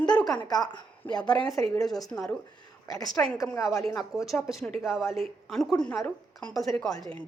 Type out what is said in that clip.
అందరూ కనుక ఎవరైనా సరే ఈ వీడియో చూస్తున్నారు, ఎక్స్ట్రా ఇన్కమ్ కావాలి, నాకు కోచ్ ఆపర్చునిటీ కావాలి అనుకుంటున్నారు, కంపల్సరీ కాల్ చేయండి.